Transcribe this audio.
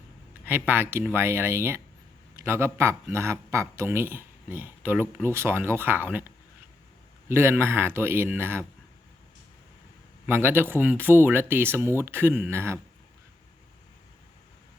ให้ปลากินไวอะไรอย่างเงี้ย เราก็ปรับนะครับ ปรับตรงนี้นี่ตัวลูกศรขาวๆเนี่ย เลื่อนมาหาตัว N นะครับ มันก็จะคุมฟู่และตี smooth ขึ้นนะครับ